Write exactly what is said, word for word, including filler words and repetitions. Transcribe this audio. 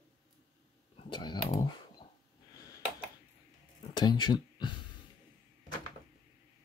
Tie that off. Tension.